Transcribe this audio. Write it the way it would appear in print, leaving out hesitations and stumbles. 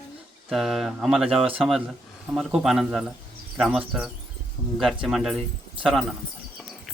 तर आम्हाला जेव्हा समजलं, आम्हाला खूप आनंद झाला. ग्रामस्थ, घरचे मंडळी, सर्वांना आनंद झाला.